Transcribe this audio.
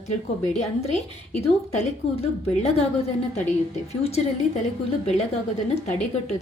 ತಿಳ್ಕೊಬೇಡಿ. ಅಂದರೆ ಇದು ತಲೆ ಕೂದಲು ಬೆಳ್ಳಗಾಗೋದನ್ನು ತಡೆಯುತ್ತೆ. ಫ್ಯೂಚರಲ್ಲಿ ತಲೆ ಕೂದಲು ಬೆಳ್ಳಗಾಗೋದನ್ನು ತಡೆಗಟ್ಟುತ್ತೆ.